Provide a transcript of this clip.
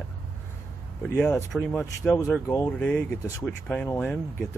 But yeah, that's pretty much, that was our goal today. Get the switch panel in, get the